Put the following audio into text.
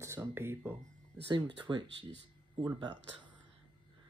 To some people. The same with Twitch, it's all about.